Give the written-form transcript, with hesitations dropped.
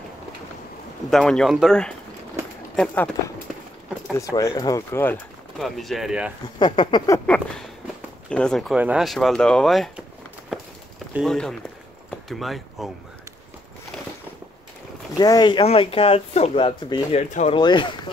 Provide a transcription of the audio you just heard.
Down yonder and up this way. Oh God. Koja mizerija. I ne znam ko je naš, valjda ovaj. I Welcome to my home. Gay, oh my God, so glad to be here, totally.